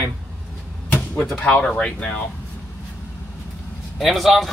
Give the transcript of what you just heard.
With the powder right now. Amazon's.